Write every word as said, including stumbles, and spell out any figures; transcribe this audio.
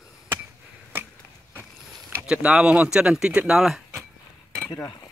ចិត្តដល់បងប្អូនចិត្តបន្តិចទៀតដល់ហើយ។ ជិត។